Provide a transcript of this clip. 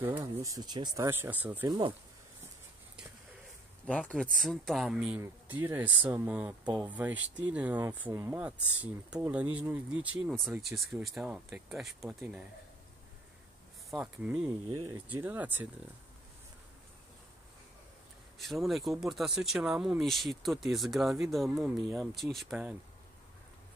Că nu știu ce, stai așa să filmăm. Dacă îți sunt amintire să mă povești, în fumați, în pulă, nici ei nu înțeleg ce scriu ăștia, mă, te cași pe tine. Fuck me, e generație de... Și rămâne cu burta, se duce la mumii și tot, e gravidă mumii, am 15 ani.